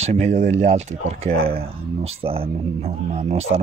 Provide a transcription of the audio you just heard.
Meglio degli altri perché non stanno.